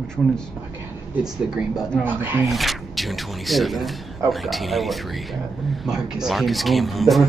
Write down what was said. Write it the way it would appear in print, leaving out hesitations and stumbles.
Which one is? Okay. It's the green button. Oh, the green. June 27th, Oh, God, I 1983. Marcus came home.